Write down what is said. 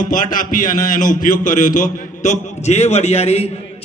પટ આપી અને એનો ઉપયોગ કર્યો હતો. તો જે વરિયાળી.